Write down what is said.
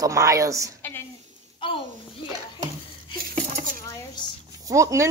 Myers. And then, oh yeah, Michael Myers. Well,